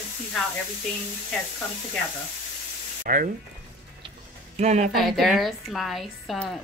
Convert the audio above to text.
See how everything has come together. No, no. Okay, there's my son.